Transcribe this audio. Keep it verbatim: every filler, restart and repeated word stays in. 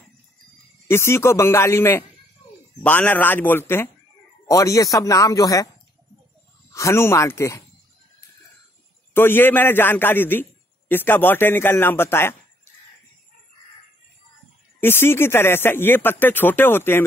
इसी को बंगाली में बानर राज बोलते हैं। और ये सब नाम जो है हनुमान के हैं। तो ये मैंने जानकारी दी, इसका बॉटेनिकल नाम बताया। इसी की तरह से ये पत्ते छोटे होते हैं।